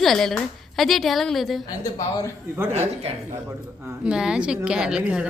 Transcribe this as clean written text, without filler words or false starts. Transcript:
కాలేదు, అదేంటి ఎలాగలేదు? అంతే power. Magic candle కదా.